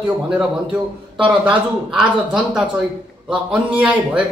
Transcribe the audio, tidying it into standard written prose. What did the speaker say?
भनेर भन्थ्यो। तर दाजु, आज जनता चाहिँ अन्याय भएको।